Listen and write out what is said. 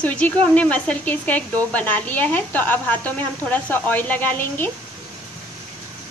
सूजी को हमने मसल के इसका एक डो बना लिया है। तो अब हाथों में हम थोड़ा सा ऑयल लगा लेंगे।